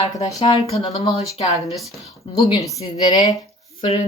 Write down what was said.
Arkadaşlar, kanalıma hoş geldiniz. Bugün sizlere fırın